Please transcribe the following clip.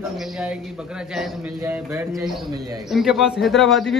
तो मिल जाएगी, बकरा चाहिए तो मिल जाए, बैट चाहिए तो मिल जाएगा। इनके पास हैदराबादी भी।